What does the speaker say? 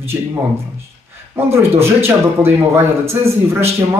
Widzieli mądrość. Mądrość do życia, do podejmowania decyzji, wreszcie.